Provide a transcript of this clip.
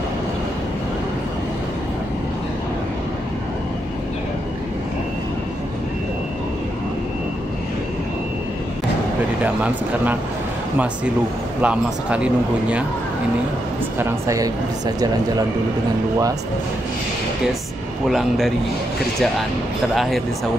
Udah di Dammam karena masih lama sekali nunggunya. Ini sekarang saya bisa jalan-jalan dulu dengan luas. Guys, pulang dari kerjaan terakhir di Saudi.